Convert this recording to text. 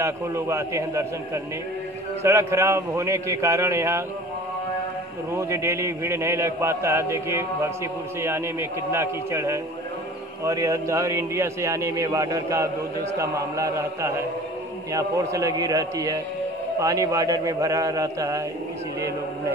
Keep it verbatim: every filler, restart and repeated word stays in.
लाखों लोग आते हैं दर्शन करने। सड़क खराब होने के कारण यहाँ रोज डेली भीड़ नहीं लग पाता है। देखिए बक्सीपुर से आने में कितना कीचड़ है और यह हर इंडिया से आने में बॉर्डर का दो देश का मामला रहता है। यहाँ फोर्स लगी रहती है, पानी बॉर्डर में भरा रहता है, इसीलिए लोग नहीं।